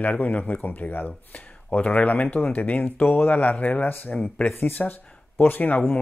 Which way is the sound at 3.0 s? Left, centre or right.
Left.